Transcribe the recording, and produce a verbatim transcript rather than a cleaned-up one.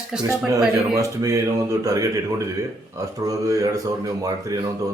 ಕೃಷ್ಣ ಜನ್ಮಾಷ್ಟಮಿ ಏನೋ ಒಂದು ಟಾರ್ಗೆಟ್ ಇಟ್ಕೊಂಡಿದೀವಿ. ಅಷ್ಟರೊಳಗೆ ಎರಡು ಸಾವಿರ ನೀವು ಮಾಡ್ತೀರಿ ಅನ್ನೋ.